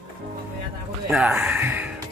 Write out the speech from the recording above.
Ah.